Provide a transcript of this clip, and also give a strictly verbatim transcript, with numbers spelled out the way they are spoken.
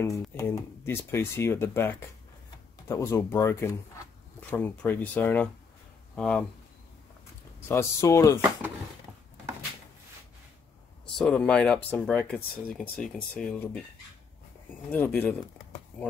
And, and this piece here at the back, that was all broken from the previous owner. Um, so I sort of sort of made up some brackets. As you can see, you can see a little bit, a little bit of the one.